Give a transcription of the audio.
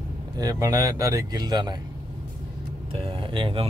اے بݨائے ݙاڈھے گلدا نے۔ تے اے۔